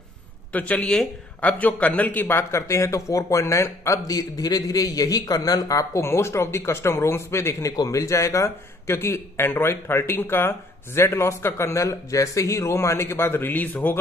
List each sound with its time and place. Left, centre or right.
0.5 s speech: centre; by 4.0 s left
4.1 s a man's voice: left
7.7 s a man's voice: left